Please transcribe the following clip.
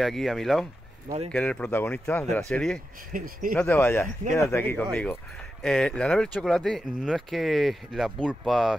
Aquí a mi lado, ¿Vale? Que eres el protagonista de la serie. Sí. No te vayas, quédate aquí conmigo. La nave del chocolate no es que la pulpa